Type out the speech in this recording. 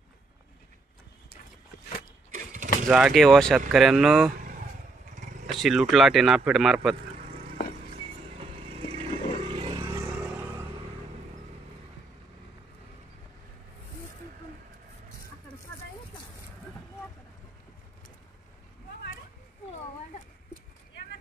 जागे व शेतकऱ्यांनो, अशी लुटलाट आहे नाफेड मार्फत.